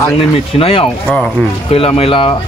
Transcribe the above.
आंनि मिथिनायाव खैला मैला।